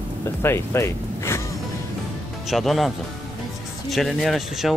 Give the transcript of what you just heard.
Thej, thej. Qa do në Hamza? Qele njerë është të qa.